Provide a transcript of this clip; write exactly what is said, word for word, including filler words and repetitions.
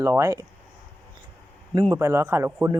ร้อย หนึ่งหมื่นแปดร้อยค่ะทุกคน